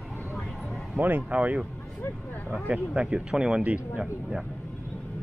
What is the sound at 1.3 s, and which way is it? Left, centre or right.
Speech, right.